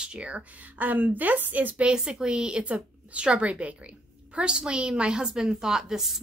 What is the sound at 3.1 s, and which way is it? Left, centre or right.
A woman's voice, right.